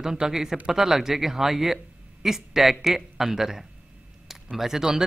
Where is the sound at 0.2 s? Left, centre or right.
Centre.